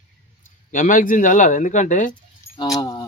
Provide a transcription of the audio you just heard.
గెమాక్సిన్ చల్లాలి, ఎందుకంటే.